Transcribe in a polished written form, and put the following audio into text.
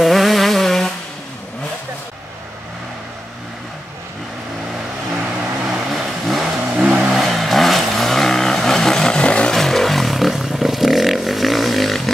(no speech)